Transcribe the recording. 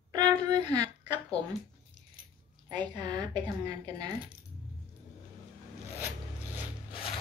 พฤหัสครับผม ไปค่ะ ไปทำงานกันนะ